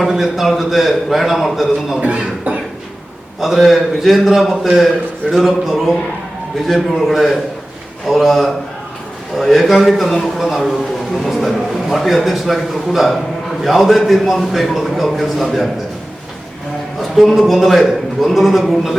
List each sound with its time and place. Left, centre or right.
0.0 s a man's voice: centre
2.0 s speech: right
3.4 s a man's voice: centre
17.0 s a man's voice: centre